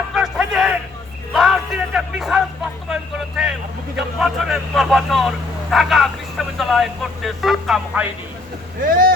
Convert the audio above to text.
সেদিন 10 দিনে যে মিশন বাস্তবায়ন করেছে, যে বছরের পর বছর ঢাকা বিশ্ববিদ্যালয় করতে সক্ষম হয়নি।